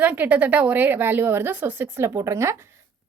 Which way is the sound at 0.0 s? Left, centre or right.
Right.